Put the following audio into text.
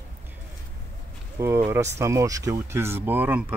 По растаможке утильсбором, по